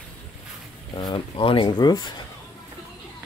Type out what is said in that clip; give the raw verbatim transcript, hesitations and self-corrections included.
Um, awning roof.